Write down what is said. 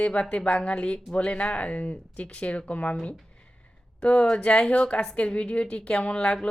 বাতে বাঙালি বলে না, ঠিক সেরকম আমি। তো যাই হোক, আজকের ভিডিওটি কেমন লাগলো?